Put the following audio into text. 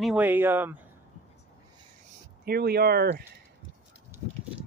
Anyway, here we are.